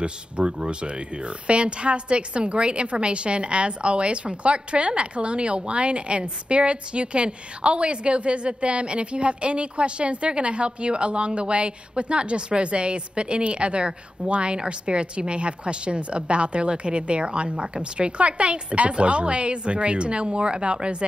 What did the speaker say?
This Brut Rosé here. Fantastic. Some great information, as always, from Clark Trimm at Colonial Wine and Spirits. You can always go visit them, and if you have any questions, they're going to help you along the way with not just rosés, but any other wine or spirits you may have questions about. They're located there on Markham Street. Clark, thanks, as always. Great to know more about rosé.